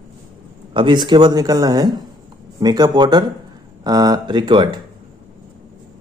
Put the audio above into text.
अभी इसके बाद निकालना है makeup water required.